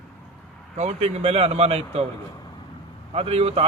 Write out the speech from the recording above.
Counting ಮೇಲೆ ಅನುಮಾನ ಇತ್ತು ಅವರಿಗೆ. ಆದರೆ ಇವತ್ತು.